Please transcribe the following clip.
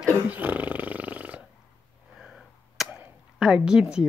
I get you.